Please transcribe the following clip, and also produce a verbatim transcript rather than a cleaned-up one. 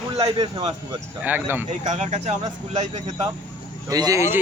School লাইফের famous fuchka. একদম। মানে এই কাকার কাছে আমরা স্কুল লাইফে খেতাম। তো এই যে এই যে।